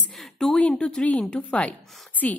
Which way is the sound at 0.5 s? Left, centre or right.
Left.